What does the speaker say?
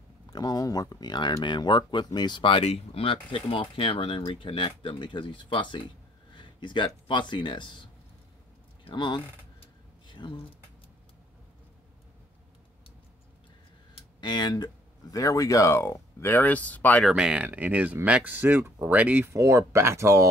Come on, work with me, Iron Man. Work with me, Spidey. I'm going to have to take him off camera and then reconnect him because he's fussy. He's got fussiness. Come on. Come on. And there we go. There is Spider-Man in his mech suit ready for battle.